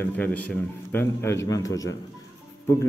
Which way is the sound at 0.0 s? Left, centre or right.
Centre.